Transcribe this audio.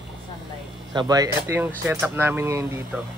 Sunlight. Sabay, ito yung setup namin ngayon dito.